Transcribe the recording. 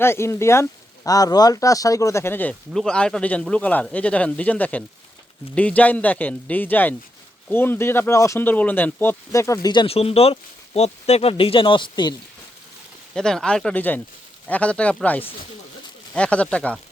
Indian আর royal touch শাড়িগুলো দেখেন, এই যে ব্লু আরেকটা design, blue colour. এই যে দেখেন ডিজাইন দেখেন, ডিজাইন দেখেন, ডিজাইন কোন ডিজাইন আপনারা অসুন্দর বলুন। দেখেন প্রত্যেকটা ডিজাইন সুন্দর, প্রত্যেকটা ডিজাইন অস্থির। এ দেখেন আরেকটা ডিজাইন, 1000 টাকা প্রাইস, 1000 টাকা।